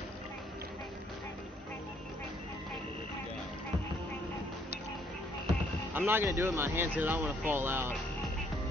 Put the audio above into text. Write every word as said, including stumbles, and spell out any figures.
Show me what you got. I'm not gonna do it with my hands because I don't wanna fall out.